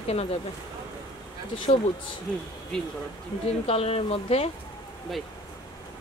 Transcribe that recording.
কেনা যাবে। এটা সবুজ, green colour, green কালারের মধ্যে। ভাই।